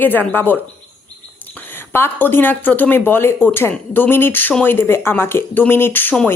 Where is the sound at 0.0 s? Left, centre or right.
Left.